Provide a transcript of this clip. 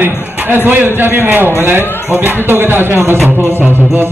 来，所有的嘉宾朋友，我们来，我们兜个大圈，我们手拖手，手拖。